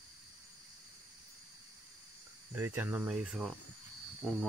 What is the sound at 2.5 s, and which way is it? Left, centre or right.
Speech, centre.